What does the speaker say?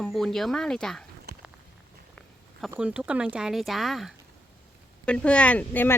มบูรณ์เยอะมากเลยจ้ะ ขอบคุณทุกกำลังใจเลยจ้า เพื่อนๆได้มา